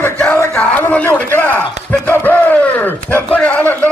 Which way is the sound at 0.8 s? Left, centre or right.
Left.